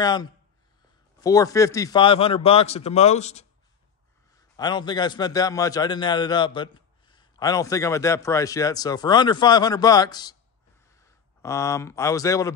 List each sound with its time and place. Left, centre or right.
0.0 s a man's voice: centre